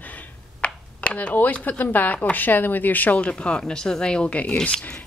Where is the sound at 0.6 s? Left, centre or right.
Left.